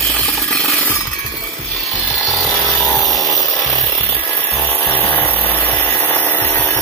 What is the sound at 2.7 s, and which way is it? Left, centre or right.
Chainsaw, left.